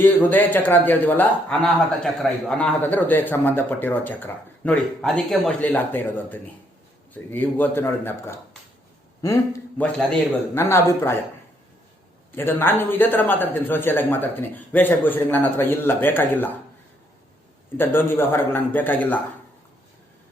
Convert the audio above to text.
ಈ ಹೃದಯ ಚಕ್ರ ಅಂತ ಹೇಳ್ತೀವಲ್ಲ, ಅನಾಹತ ಚಕ್ರ ಇದು. ಅನಾಹತ ಅಂದರೆ ಹೃದಯಕ್ಕೆ ಸಂಬಂಧಪಟ್ಟಿರೋ ಚಕ್ರ ನೋಡಿ. ಅದಕ್ಕೆ ಮೋಸ್ಟ್ಲಿ ಇಲ್ಲಿ ಆಗ್ತಾ ಇರೋದು ಅಂತೀನಿ. ನೀವು ಗೊತ್ತು ನೋಡಿ ಜ್ಞಾಪಕ. ಮೋಸ್ಟ್ಲಿ ಅದೇ ಇರ್ಬೋದು ನನ್ನ ಅಭಿಪ್ರಾಯ. ಯಾಕಂದ್ರೆ ನಾನು ನಿಮ್ಗೆ ಇದೇ ಥರ ಮಾತಾಡ್ತೀನಿ, ಸೋಷಿಯಲಾಗಿ ಮಾತಾಡ್ತೀನಿ. ವೇಷಭೂಷಣಗಳು ನನ್ನ ಹತ್ರ ಇಲ್ಲ, ಬೇಕಾಗಿಲ್ಲ. ಇಂಥ ಡೋಂಗಿ ವ್ಯವಹಾರಗಳು ನಂಗೆ ಬೇಕಾಗಿಲ್ಲ.